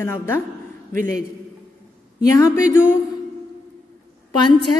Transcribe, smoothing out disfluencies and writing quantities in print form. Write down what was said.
Of the village. यहाँ पे जो पंच है।